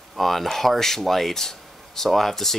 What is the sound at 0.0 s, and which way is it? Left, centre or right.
Speech, centre.